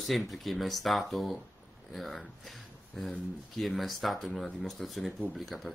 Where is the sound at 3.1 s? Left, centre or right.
Centre.